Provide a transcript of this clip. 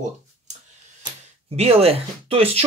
Вот. Белые. То есть,